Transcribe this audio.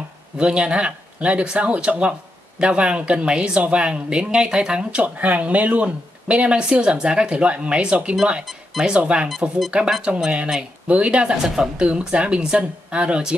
Vừa nhàn hạ lại được xã hội trọng vọng. Đào vàng cần máy dò vàng, đến ngay Thái Thắng chọn hàng mê luôn. Bên em đang siêu giảm giá các thể loại máy dò kim loại, máy dò vàng phục vụ các bác trong mùa hè này với đa dạng sản phẩm từ mức giá bình dân AR9.